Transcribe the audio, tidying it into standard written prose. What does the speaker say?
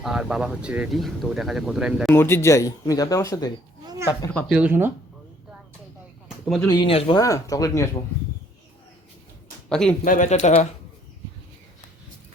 আর বাবা হচ্ছে রেডি, তো দেখা যাক কত টাইম লাগে। মসজিদ যাই, তুমি যাবে আমার সাথে? একটা পাপ্পি দাদু শোনো, তোমার জন্য ইয়ে নিয়ে আসবো, হ্যাঁ, চকলেট নিয়ে আসবো। বাকি bye bye, tata.